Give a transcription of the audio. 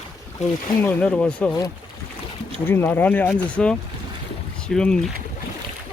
여기 통로에 내려와서 둘이 나란히 앉아서 지금.